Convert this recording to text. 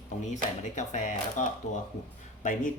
ตรงนี้ใส่เมล็ดกาแฟแล้วก็ตัวใบมีด